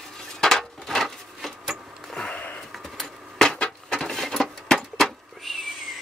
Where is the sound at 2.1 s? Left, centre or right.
Centre.